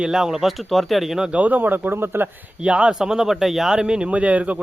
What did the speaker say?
இல்லை, அவங்கள ஃபர்ஸ்ட் துரத்தி அடிக்கணும். கௌதமோட குடும்பத்தில் யார் சம்மந்தப்பட்ட யாருமே நிம்மதியாக இருக்கக்கூடாது.